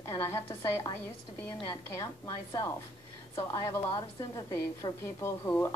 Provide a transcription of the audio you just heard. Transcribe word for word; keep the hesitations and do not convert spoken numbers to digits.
And I have to say, I used to be in that camp myself. So I have a lot of sympathy for people who